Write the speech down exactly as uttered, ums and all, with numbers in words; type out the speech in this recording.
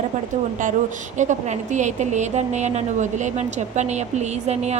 పడుతూ ఉంటారు. ఇక ప్రణతి అయితే లేదన్నయ్య, నన్ను వదిలేయమని చెప్పన్నయ్య ప్లీజ్ అన్నయ్య.